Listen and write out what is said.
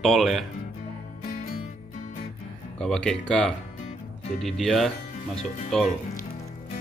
Tall ya, nggak pakai K, jadi dia masuk tall.